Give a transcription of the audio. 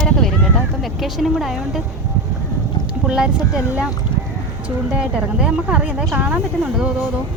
പിള്ളേരൊക്കെ വരും കേട്ടോ. ഇപ്പം വെക്കേഷനും കൂടെ ആയതുകൊണ്ട് പിള്ളേർ സെറ്റെല്ലാം ചൂണ്ടയായിട്ട് ഇറങ്ങുന്നത് നമുക്കറിയാം. ദേ കാണാൻ പറ്റുന്നുണ്ട്. ദോ ദോ ദോ.